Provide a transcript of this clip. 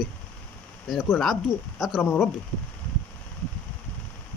لأن يكون العبد أكرم من ربه.